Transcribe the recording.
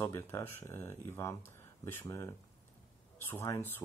Sobie też i wam, byśmy słuchając.